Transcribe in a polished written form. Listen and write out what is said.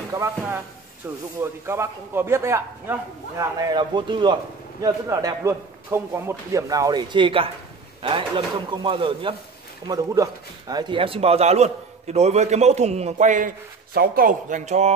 Các bác sử dụng rồi thì các bác cũng có biết đấy ạ nhá. Hàng này là vô tư rồi, nhưng rất là đẹp luôn, không có một điểm nào để chê cả. Đấy, lâm châm không bao giờ nhiễm, không bao giờ hút được. Đấy, thì em xin báo giá luôn. Thì đối với cái mẫu thùng quay 6 cầu dành cho